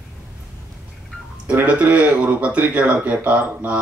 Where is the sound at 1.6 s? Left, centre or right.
Centre.